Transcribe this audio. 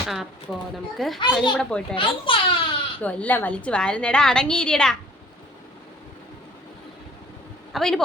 അപ്പോൾ നമുക്ക് അതിനും കൂടെ പോയിട്ട് വരാം. എല്ലാം വലിച്ചു വാരുന്നേടാ, അടങ്ങിയിരിടാ. അപ്പോൾ ഇനി.